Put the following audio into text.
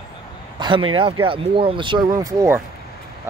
I mean, I've got more on the showroom floor.